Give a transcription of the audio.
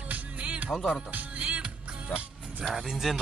515. За. За, бензин.